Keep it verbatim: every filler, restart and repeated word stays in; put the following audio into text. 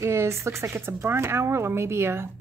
Is, looks like it's a barn owl or maybe a